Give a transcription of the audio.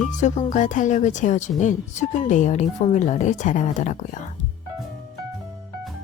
수분과 탄력을 채워주는 수분 layering formula를 자랑하더라고요.